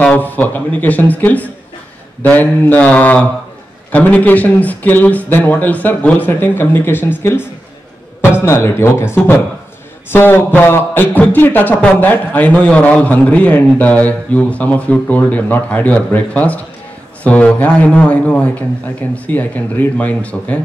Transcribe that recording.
Of communication skills, then communication skills, then what else, sir? Goal setting, communication skills, personality. Okay, super. So I'll quickly touch upon that. I know you are all hungry and some of you told you have not had your breakfast. So yeah, I know, I can see, I can read minds, okay.